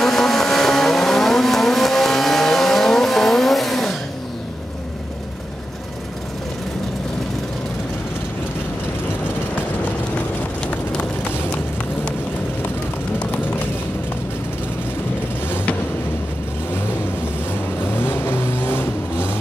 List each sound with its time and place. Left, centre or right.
0.0 s vehicle: centre
17.8 s vehicle: left